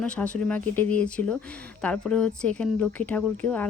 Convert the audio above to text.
শাশুড়ি মা কেটে দিয়েছিল। তারপরে হচ্ছে এখানে লক্ষ্মী ঠাকুরকেও আর।